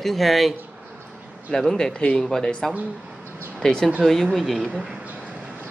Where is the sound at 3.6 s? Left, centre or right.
Centre.